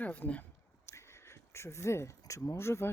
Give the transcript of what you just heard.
Czy wy, czy może